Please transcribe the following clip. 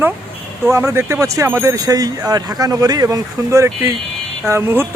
তো আমরা দেখতে পাচ্ছি আমাদের সেই ঢাকা নগরী এবং সুন্দর একটি মুহূর্ত।